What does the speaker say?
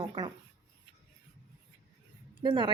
നോക്കണം. ഇത് നിറയെ.